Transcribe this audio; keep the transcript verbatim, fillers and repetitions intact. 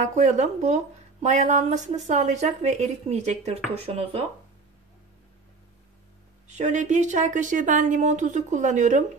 Koyalım. Bu mayalanmasını sağlayacak ve eritmeyecektir turşunuzu. Şöyle bir çay kaşığı ben limon tuzu kullanıyorum.